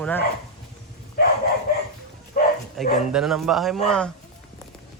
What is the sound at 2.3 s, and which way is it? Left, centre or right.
Bow-wow, left.